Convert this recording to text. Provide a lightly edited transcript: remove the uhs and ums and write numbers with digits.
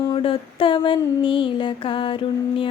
നീലകാരുണ്യ.